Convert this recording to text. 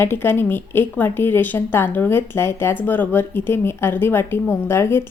या ठिकाणी मी एक वाटी रेशन तांदूळ घेतलाय, त्याचबरोबर इथे मी अर्धी वाटी मूग डाळ घेतली.